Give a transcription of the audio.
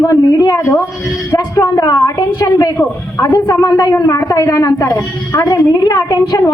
ಒಂದು ಮೀಡಿಯಾದು ಜಸ್ಟ್ ಒಂದು ಅಟೆನ್ಷನ್ ಬೇಕು, ಅದ್ರ ಸಂಬಂಧ ಇವನು ಮಾಡ್ತಾ ಇದ್ದಾನೆ ಅಂತಾರೆ. ಆದರೆ ಮೀಡಿಯಾ ಅಟೆನ್ಷನ್.